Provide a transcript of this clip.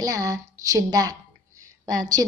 Là truyền đạt. Và truyền.